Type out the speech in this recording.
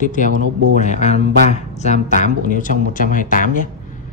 Tiếp theo con Oppo này A53 RAM 8 bộ nhớ trong 128 nhé.